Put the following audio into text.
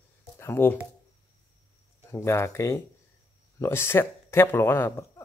8 ôm. Và cái lõi sét thép của nó là.